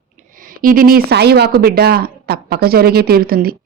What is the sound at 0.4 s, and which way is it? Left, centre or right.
Speech, right.